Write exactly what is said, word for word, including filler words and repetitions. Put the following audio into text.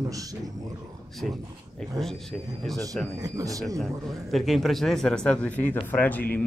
Un ossimoro. Sì, è così, sì, esattamente, esattamente. Perché in precedenza era stato definito fragili.